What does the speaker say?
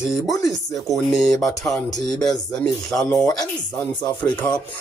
Ndibulise kuni bathandi bezemidlalo eMzantsi Afrika.